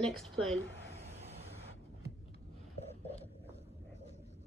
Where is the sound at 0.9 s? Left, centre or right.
Right.